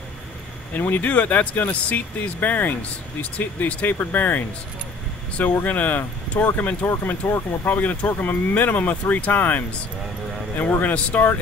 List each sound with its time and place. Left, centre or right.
0.7 s speech: left
5.7 s speech: left
7.1 s speech: left
7.8 s speech: left